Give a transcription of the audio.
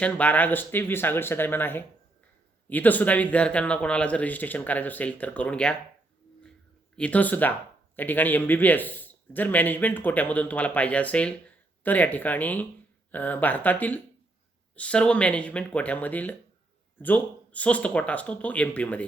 12 August ते 20 ऑगस्टच्या दरम्यान आहे. इथंसुद्धा विद्यार्थ्यांना कोणाला जर रजिस्ट्रेशन करायचं असेल तर करून घ्या. इथंसुद्धा या ठिकाणी MBBS जर मॅनेजमेंट कोट्यामधून तुम्हाला पाहिजे असेल तर या ठिकाणी भारतातील सर्व मॅनेजमेंट कोट्यामधील जो स्वस्त कोटा असतो तो MPमध्ये.